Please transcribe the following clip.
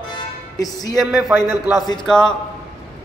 इस CMA final classes का।